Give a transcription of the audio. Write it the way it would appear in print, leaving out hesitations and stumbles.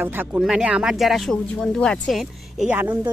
থাকুন। মানে আমার যারা সবুজ বন্ধু আছেন, এই আনন্দ।